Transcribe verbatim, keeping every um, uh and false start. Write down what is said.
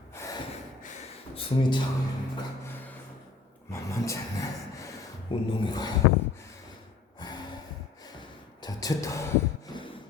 숨이 차고 이러니까 만만치 않는 운동이고요. 자체도.